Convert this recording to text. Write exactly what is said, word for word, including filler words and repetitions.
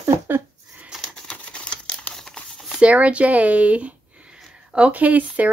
Sarah J. Okay, Sarah.